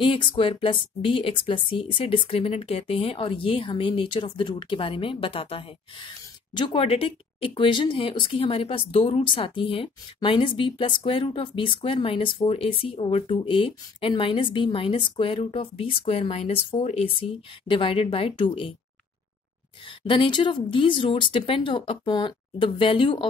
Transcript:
Ax square plus bx plus c, इसे discriminant कहते हैं और ये हमें nature of the root के बारे में बताता है। जो क्वाड्रेटिक इक्वेशन है उसकी हमारे पास दो रूट्स आती हैं, minus b plus square root of b square minus 4ac over 2a and minus b minus square root of b square minus 4ac divided by 2a। The nature of these roots depend upon the value of